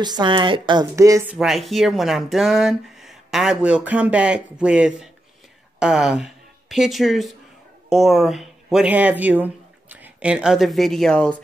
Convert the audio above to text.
Side of this right here, when I'm done, I will come back with pictures or what have you in other videos.